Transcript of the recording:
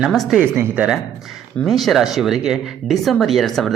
ನಮಸ್ತೆ ಸ್ನೇಹಿತರೆ, ಮೇಷರಾಶಿಯವರಿಗೆ ಡಿಸೆಂಬರ್ 2000.